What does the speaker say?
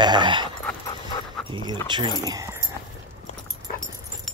You get a treat.